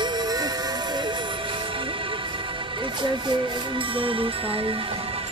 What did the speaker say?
It's okay. It's okay. Everything's gonna be fine.